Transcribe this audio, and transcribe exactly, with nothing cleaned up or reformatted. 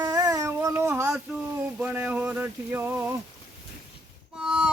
ઓલો હાસુ ભણે હોરઠિયો.